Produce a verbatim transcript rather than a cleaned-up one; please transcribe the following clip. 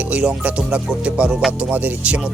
ওই রংটা তোমরা করতে পারো বা তোমাদের ইচ্ছে মতো।